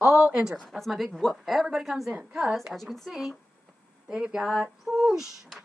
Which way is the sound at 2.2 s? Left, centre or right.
Centre.